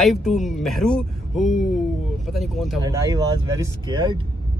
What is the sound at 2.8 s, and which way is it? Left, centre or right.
Speech, centre.